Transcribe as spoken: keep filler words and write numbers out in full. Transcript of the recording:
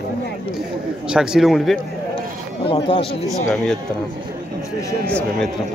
شحال قلتي لهم البيع؟ أربعطاش. سبعمية درهم، سبعمية درهم.